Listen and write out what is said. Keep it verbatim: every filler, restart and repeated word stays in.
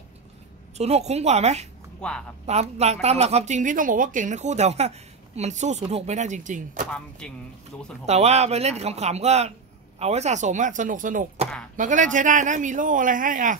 ศูนย์หกคุ้มกว่าไหม คุ้มกว่าครับ ตามหลักตามหลักความจริงพี่ต้องบอกว่าเก่งทั้งคู่แต่ว่ามันสู้ศูนย์หกไม่ได้จริง ความเก่งดูศูนย์หก ๆ แต่ว่าไปเล่นขำๆก็เอาไว้สะสมอะสนุกสนุก อ่ะ มันก็เล่นใช้ได้นะมีโล่อะไรให้อ่ะ